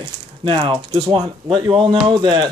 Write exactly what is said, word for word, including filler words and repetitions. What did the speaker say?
Now, just want to let you all know that.